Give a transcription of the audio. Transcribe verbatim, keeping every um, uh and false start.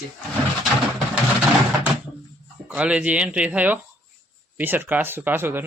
કોલેજી entry થાય હો. T shirt કાસું કાસું તો.